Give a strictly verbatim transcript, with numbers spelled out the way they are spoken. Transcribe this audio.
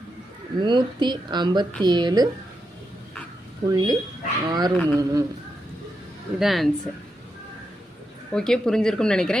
நூற்றி ஐம்பத்தி ஏழு புள்ளி ஆறு மூணு. இதுதான் ஆன்சர். ஓகே, புரிஞ்சிருக்கும்னு நினைக்கிறேன்.